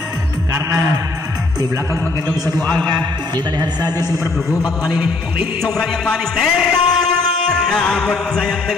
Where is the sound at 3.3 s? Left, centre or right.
Right.